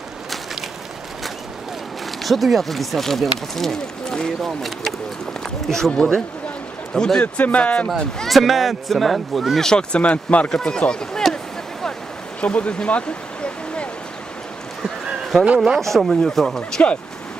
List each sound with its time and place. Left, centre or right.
2.2 s speech: centre
5.6 s a man's voice: centre
7.3 s speech: left
8.3 s speech: centre
9.6 s speech: centre
10.5 s speech: centre
12.4 s a sound: left
15.5 s speech: centre
15.8 s speech: centre